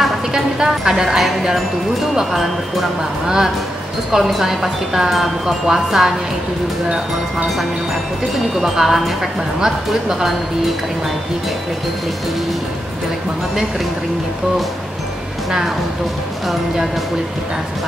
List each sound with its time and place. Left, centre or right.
0.3 s a woman's voice: centre
8.5 s a woman's voice: centre